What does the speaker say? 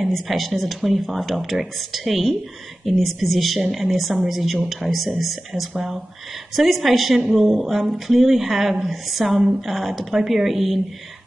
And this patient has a 25 diopter XT in this position, and there's some residual ptosis as well. So this patient will clearly have some diplopia in